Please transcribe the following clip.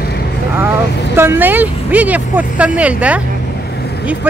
В тоннель. Видите, вход в тоннель, да? И в